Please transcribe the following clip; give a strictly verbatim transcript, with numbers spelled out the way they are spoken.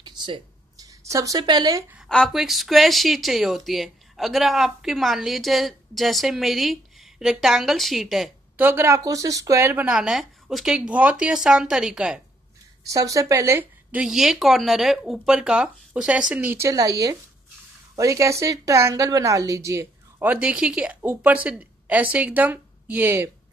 से। सबसे पहले आपको एक स्क्वायर शीट चाहिए होती है। अगर आपकी मान लीजिए जैसे मेरी रेक्टेंगल शीट है, तो अगर आपको उसे स्क्वायर बनाना है उसके एक बहुत ही आसान तरीका है। सबसे पहले जो ये कॉर्नर है ऊपर का, उसे ऐसे नीचे लाइए और एक ऐसे ट्रायंगल बना लीजिए और देखिए कि ऊपर से ऐसे एकदम ये।